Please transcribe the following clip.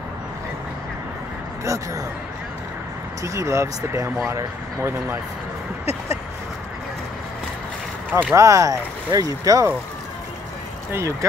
Good girl. Tiki loves the damn water more than life. All right, there you go. There you go.